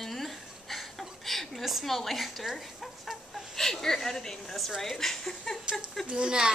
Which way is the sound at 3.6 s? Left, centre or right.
Centre.